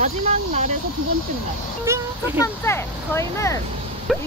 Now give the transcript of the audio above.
마지막 날에서 두 번째 날. 띵! 첫 번째, 저희는.